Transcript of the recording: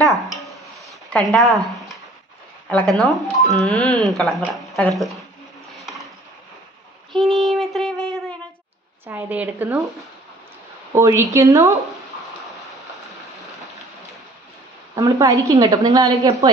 കണ്ടാ ഇളക്കുന്നു. കൊള്ളാം കൊള്ളാം, തകർത്തു. ഇനിയും എത്രയും വേഗം ഞങ്ങൾ ചായ ദേ എടുക്കുന്നു, ഒഴിക്കുന്നു. നമ്മളിപ്പോൾ അരിക്കും കേട്ടോ. അപ്പം നിങ്ങൾ ആലോചിക്കുക എപ്പോൾ.